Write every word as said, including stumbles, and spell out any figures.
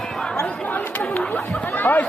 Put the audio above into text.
Hoy,